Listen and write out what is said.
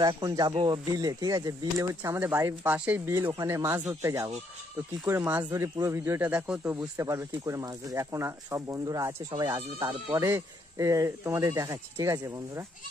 এখন যাব বিলে, ঠিক আছে? বিলে হচ্ছে আমাদের বাড়ির পাশেই বিল, ওখানে মাছ ধরতে যাব। তো কি করে মাছ ধরি পুরো ভিডিওটা দেখো, তো বুঝতে পারবে কি করে মাছ ধরি। এখন সব বন্ধুরা আছে, সবাই আসবে, তারপরে তোমাদের দেখাচ্ছি, ঠিক আছে বন্ধুরা?